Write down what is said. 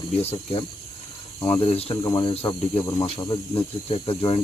BSF camp, আমাদের assistant commandant সাহেব decay Varma সাহেবের নেতৃত্বে একটা জয়েন্ট।